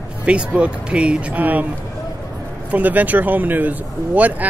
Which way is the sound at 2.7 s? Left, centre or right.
Right.